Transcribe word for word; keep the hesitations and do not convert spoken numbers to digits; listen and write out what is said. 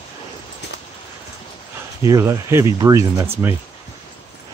You hear that heavy breathing, that's me.